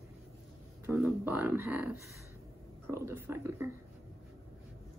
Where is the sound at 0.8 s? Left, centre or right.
Centre.